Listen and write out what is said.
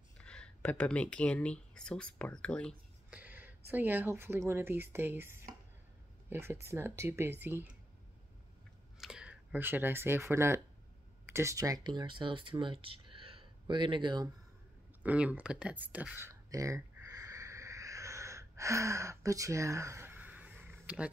Peppermint candy, so sparkly. So yeah, hopefully one of these days, if it's not too busy, or should I say if we're not distracting ourselves too much, we're gonna go and put that stuff there. But yeah, like